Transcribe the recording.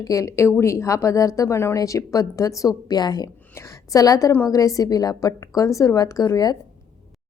शकेल एवढी हा पदार्थ बनवण्याची पद्धत सोपी आहे. चला तर मग रेसिपीला पटकन सुरुवात करूयात.